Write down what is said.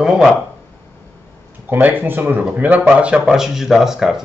Então vamos lá. Como é que funciona o jogo? A primeira parte é a parte de dar as cartas.